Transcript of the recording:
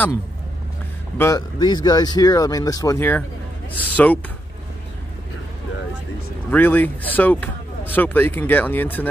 But these guys here, I mean this one here, soap. Yeah, it's decent. Really? Soap. Soap that you can get on the internet.